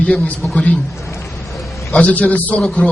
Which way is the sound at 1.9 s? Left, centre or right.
Left.